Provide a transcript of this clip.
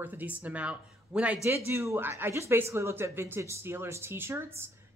Worth a decent amount. When I did do, I just basically looked at vintage Steelers t-shirts.